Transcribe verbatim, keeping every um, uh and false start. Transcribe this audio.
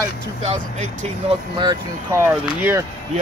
two thousand eighteen North American Car of the Year. You